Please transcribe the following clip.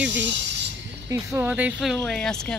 Before they flew away, I scared.